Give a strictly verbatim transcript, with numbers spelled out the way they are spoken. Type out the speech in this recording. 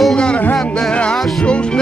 Got a happy, I sure.